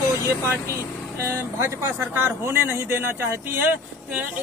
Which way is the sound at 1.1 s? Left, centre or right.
Right.